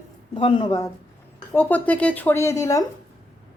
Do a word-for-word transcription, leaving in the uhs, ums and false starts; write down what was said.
ধন্যবাদ। ওপর থেকে ছড়িয়ে দিলাম।